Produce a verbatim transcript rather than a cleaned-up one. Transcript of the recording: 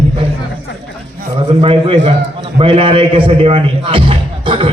चला, पण बायको आहे का? बैला रे कसं देवानी.